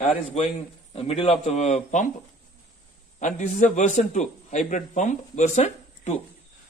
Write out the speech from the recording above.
Air is going middle of the pump, and this is a version 2, hybrid pump version 2.